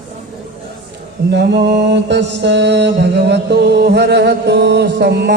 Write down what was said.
Namo tassa bhagavato arahato sammā.